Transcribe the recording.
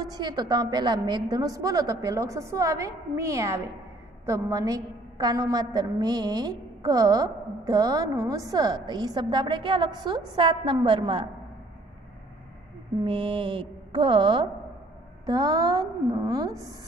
છે. તો તમે પહેલાં મેઘધનુષ બોલો તો પહેલો અક્ષર શું આવે? મે આવે. તો મને કાનો માત્ર મે ઘ ધનુષ. તો એ શબ્દ આપણે ક્યાં લખશું? 7 નંબરમાં. મેઘ ધનુષ.